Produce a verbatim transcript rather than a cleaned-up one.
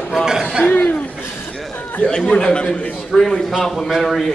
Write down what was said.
Yeah, you have been extremely complimentary.